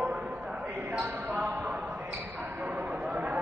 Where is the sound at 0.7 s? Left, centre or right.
Right.